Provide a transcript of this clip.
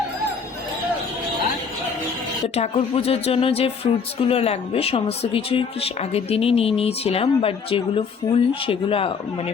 তো ঠাকুর পুজোর জন্য যে ফ্রুটসগুলো লাগবে সমস্ত কিছুই আগের দিনই নিয়ে নিয়েছিলাম, বাট যেগুলো ফুল সেগুলো মানে।